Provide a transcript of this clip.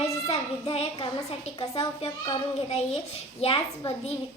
टेक्नॉलॉजीचा विधायक कामासाठी कसा उपयोग करून घेता येईल याचबद्दल.